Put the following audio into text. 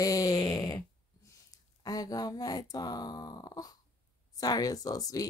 I got my doll. Sorry, it's so sweet.